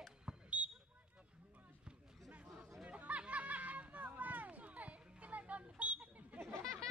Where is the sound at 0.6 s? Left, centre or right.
Right.